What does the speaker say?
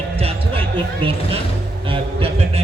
จะช่วยอุดหนุนนะจะเป็นใน